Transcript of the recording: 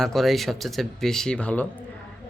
করাই সবচেয়ে বেশি ভালো।